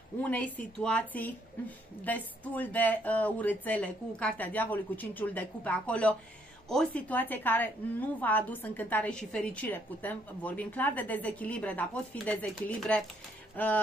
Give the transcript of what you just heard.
Unei situații destul de urâțele, cu Cartea Diavolului, cu cinciul de cupe acolo, o situație care nu v-a adus încântare și fericire. Putem vorbim clar de dezechilibre, dar pot fi dezechilibre.